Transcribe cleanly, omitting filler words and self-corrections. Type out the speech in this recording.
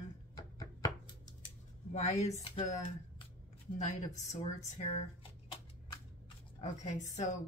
Why is the Knight of Swords here? Okay, so